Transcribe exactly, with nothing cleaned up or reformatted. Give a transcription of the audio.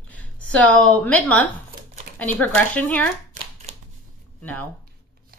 So mid-month, any progression here? No.